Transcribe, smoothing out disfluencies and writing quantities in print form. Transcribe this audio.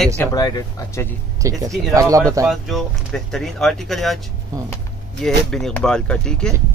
Embroidered. अच्छा जी, ठीक है। इसके अलावा हमारे पास जो बेहतरीन आर्टिकल है आज, ये है बिन इकबाल का, ठीक है।